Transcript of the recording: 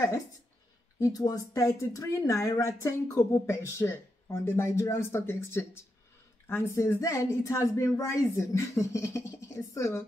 First, it was 33 naira 10 kobo per share on the Nigerian Stock Exchange. And since then, it has been rising. So